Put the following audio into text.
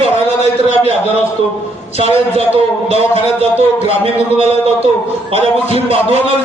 भरायला नाही तर आम्ही हजर असतो. शाळेत जातो, दवाखान्यात जातो, ग्रामीण रुग्णालयात जातो. माझ्या मुस्लिम बांधवांना.